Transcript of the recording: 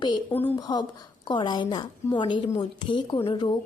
অনুভব করায় না। মনের মধ্যে কোনো রোগ।